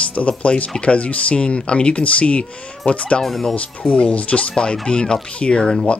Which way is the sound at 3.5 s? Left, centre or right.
Left.